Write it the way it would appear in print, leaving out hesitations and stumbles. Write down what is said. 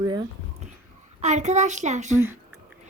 Buraya. Arkadaşlar.